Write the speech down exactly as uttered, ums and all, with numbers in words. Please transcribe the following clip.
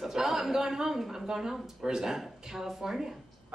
That's what Oh, I'm going home. I'm going home. Where's that? California.